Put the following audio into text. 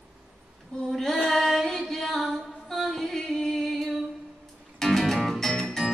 Por ella. Ay.